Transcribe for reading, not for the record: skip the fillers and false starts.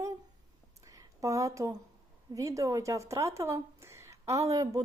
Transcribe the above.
Багато відео я втратила, але буду.